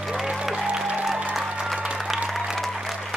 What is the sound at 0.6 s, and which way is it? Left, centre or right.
Music, right.